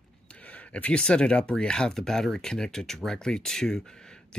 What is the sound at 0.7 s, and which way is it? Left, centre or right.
Speech, left.